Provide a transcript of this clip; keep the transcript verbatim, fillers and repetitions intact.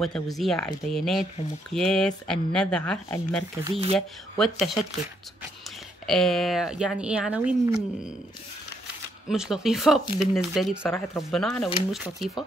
وتوزيع البيانات ومقياس النزعة المركزية والتشتت. آه يعني إيه، عناوين مش لطيفة بالنسبة لي بصراحة ربنا، عناوين مش لطيفة.